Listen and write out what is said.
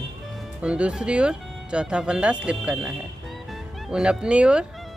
उन दूसरी ओर, चौथा फंदा स्लिप करना है, उन अपनी ओर।